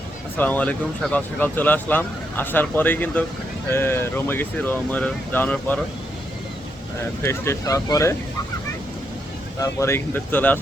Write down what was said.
আসসালামু আলাইকুম। সকাল সকাল চলে আসলাম। আসার পরেই কিন্তু রোমে গেছি। রোমের যাওয়ানোর পর ফ্রেশ ট্রেশ হওয়ার পরে তারপরে কিন্তু চলে।